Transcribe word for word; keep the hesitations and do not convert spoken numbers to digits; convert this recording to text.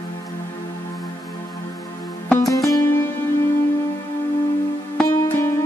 (no speech)